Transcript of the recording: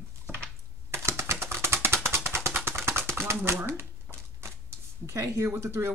One more. Okay, here with the Three of